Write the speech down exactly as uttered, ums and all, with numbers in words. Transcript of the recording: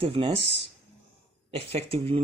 Effectiveness.